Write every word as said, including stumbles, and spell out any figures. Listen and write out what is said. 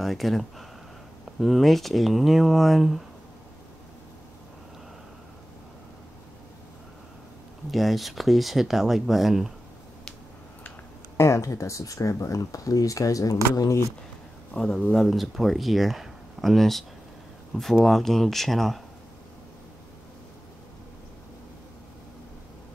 I gotta make a new one. Guys, please hit that like button and hit that subscribe button, please, guys. I really need all the love and support here on this vlogging channel.